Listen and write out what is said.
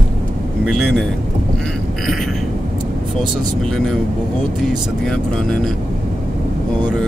ملے نیں، فوسلز ملے نیں، اوہ بہت ہی صدیاں پرانے نیں اور۔